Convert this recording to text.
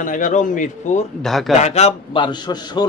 11 Mirpur, Dhaka. Dhaka 1216।